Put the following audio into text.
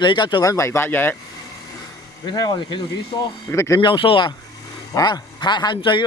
你而家做緊違法嘢，你睇下我哋企到幾疏？你點樣疏啊？啊，限聚。